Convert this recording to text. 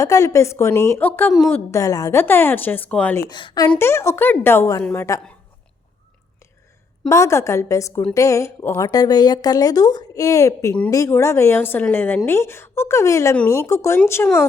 కలిపేసుకొని ఒక ముద్దలాగా తయారు చేసుకోవాలి. అంటే ఒక డవ్ అన్నమాట. బాగా కలిపేసుకుంటే వాటర్ వేయక్కర్లేదు, ఏ పిండి కూడా వేయవసరం లేదండి. ఒకవేళ మీకు కొంచెం